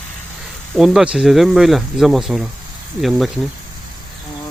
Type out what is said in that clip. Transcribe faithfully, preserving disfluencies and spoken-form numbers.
Onu da açacağız değil mi böyle bir zaman sonra yanındakini? Aa,